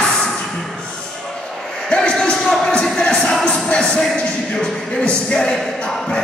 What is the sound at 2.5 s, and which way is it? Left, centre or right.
Music, centre.